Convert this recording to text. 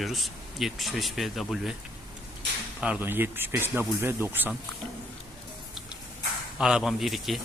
75 VW, pardon, 75 W90. Arabam 1.2.